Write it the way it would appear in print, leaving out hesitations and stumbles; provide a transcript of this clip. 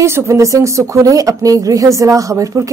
सुखविंदर सिंह सुक्खू ने अपने गृह जिला हमीरपुर के।